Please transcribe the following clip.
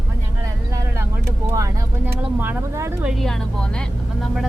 അപ്പം ഞങ്ങൾ എല്ലാവരും അങ്ങോട്ട് പോവാണ്. അപ്പം ഞങ്ങൾ മണർകാട് വഴിയാണ് പോകുന്നത്. അപ്പം നമ്മുടെ